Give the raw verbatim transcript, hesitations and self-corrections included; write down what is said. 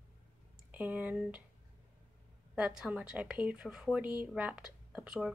And that's how much I paid for forty wrapped absorbed.